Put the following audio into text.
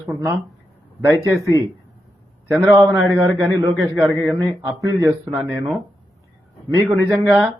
చేసుకుంటున్నాం. దయచేసి చంద్రబాబు నాయుడు గారికి కానీ లోకేష్ గారికి కానీ అప్పీల్ చేస్తున్నాను నేను. మీకు నిజంగా.